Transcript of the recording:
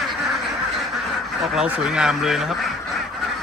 คอกเราสวยงามเลยนะครับ